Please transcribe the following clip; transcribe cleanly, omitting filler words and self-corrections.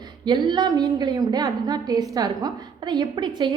எல்லா மீன்களையும் விட அதுதான் டேஸ்ட்டாக இருக்கும். அதை எப்படி செய்ய